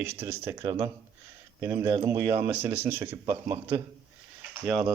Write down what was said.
Değiştiririz tekrardan. Benim derdim bu yağ meselesini söküp bakmaktı. Yağ da